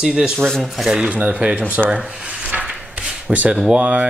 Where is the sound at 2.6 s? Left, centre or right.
Right.